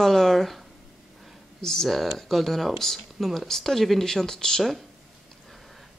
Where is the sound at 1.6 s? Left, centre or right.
Centre.